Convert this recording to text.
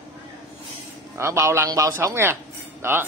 Đó, bao lăn bao sống nha. Đó.